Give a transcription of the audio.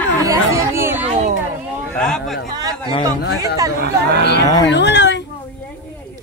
Y así es bien. No. Lulo, ve.